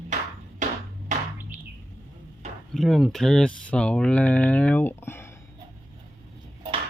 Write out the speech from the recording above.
เริ่มเทเสาแล้ว